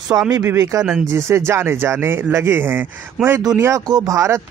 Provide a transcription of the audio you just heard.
स्वामी विवेकानंद जी से जाने जाने लगे हैं। वहीं दुनिया को भारत।